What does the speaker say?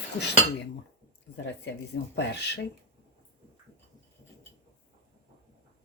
Куштуємо. Зараз я візьму перший.